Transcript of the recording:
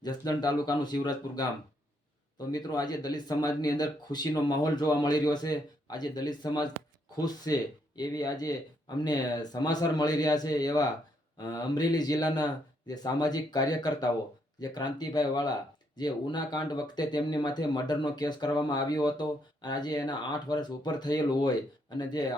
જસદણ તાલુકાનું શિવરાજપુર ગામ. તો મિત્રો, આજે દલિત સમાજની અંદર ખુશીનો માહોલ જોવા મળી રહ્યો છે. આજે દલિત સમાજ ખુશ છે એવી આજે અમને સમાચાર મળી રહ્યા છે. એવા અમરેલી જિલ્લાના જે સામાજિક કાર્યકર્તાઓ, જે ક્રાંતિભાઈ વાળા, જે ઉનાકાંડ વખતે તેમની માથે મર્ડરનો કેસ કરવામાં આવ્યો હતો અને આજે એના 8 વર્ષ ઉપર થયેલું હોય અને જે